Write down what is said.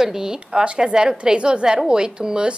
Eu acho que é 03 ou 08, Must.